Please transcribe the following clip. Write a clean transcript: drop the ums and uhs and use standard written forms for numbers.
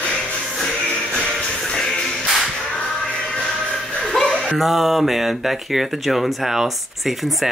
Oh man, back here at the Jones house, safe and sound.